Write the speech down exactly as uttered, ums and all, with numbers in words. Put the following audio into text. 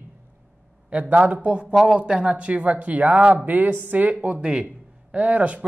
É dado por qual alternativa aqui? A, B, C ou D? Era as